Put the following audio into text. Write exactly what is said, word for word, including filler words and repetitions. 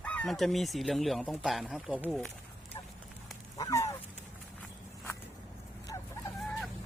มันจะมีสีเหลืองๆตรงตานะครับ ตัวผู้